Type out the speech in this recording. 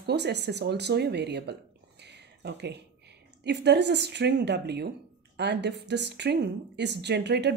Course, S is also a variable. Okay. If there is a string W and if the string is generated